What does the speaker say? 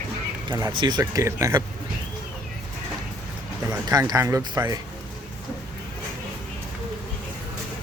ตลาดศรีสะเกษนะครับ ตลาดข้างทางรถไฟ